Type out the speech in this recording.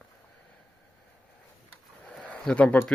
Я там.